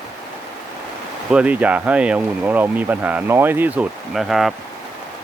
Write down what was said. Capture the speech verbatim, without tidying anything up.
เพื่อที่จะให้องุ่นของเรามีปัญหาน้อยที่สุดนะครับ